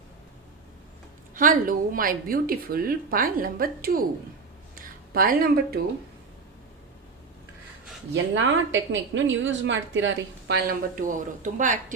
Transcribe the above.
Hello, my beautiful pile number 2. Pile number 2, ಎಲ್ಲ ಟೆಕ್ನಿಕ್ನು ನೀವು use ಮಾಡ್ತೀರಾ ರೀ. ಪೈಲ್ ನಂಬರ್ 2 ಅವರು ತುಂಬ ಆ್ಯಕ್ಟಿವ್.